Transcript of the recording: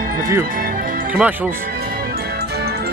And a few commercials.